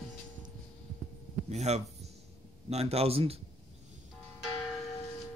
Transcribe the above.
We have 9,000.